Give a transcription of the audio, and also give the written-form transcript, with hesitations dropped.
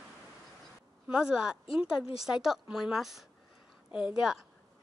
まずはインタビューしたいと思います。では。